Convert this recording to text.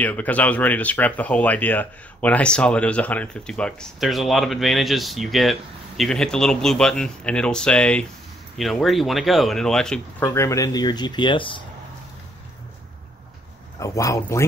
Because I was ready to scrap the whole idea when I saw that it was 150 bucks. There's a lot of advantages you get. You can hit the little blue button and it'll say, you know, where do you want to go? And it'll actually program it into your GPS. A wild blanket.